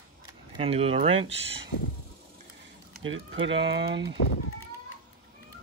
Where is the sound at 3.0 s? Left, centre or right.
Right.